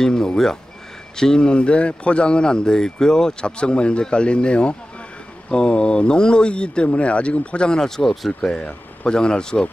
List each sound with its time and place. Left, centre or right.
0.0 s speech: centre